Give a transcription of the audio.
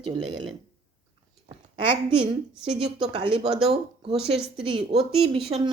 চলে গেলেন। একদিন শ্রীযুক্ত কালীপদ ঘোষের স্ত্রী অতি বিষণ্ণ।